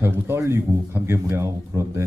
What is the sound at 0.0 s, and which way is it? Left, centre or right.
Speech, right.